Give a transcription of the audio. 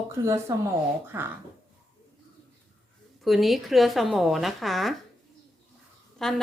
เครือสมอค่ะ ผืนนี้เครือสมอนะคะ ท่าน